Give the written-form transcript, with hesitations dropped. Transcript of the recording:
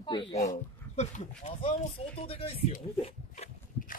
マザーも相当でかいっすよ。見て。